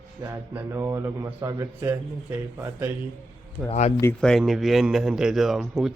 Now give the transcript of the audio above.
આજના નવા વ્લોગમાં સ્વાગત છે. જય માતાજી. હાર્દિકભાઈ ની બેન ને હંધે જો આમ.